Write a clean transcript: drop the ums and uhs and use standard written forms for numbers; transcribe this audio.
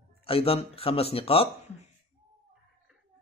أيضا 5 نقاط.